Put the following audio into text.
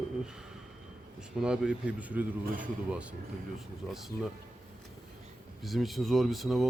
Osman abi epey bir süredir uğraşıyordu bu hastalıkla biliyorsunuz. Aslında bizim için zor bir sınav.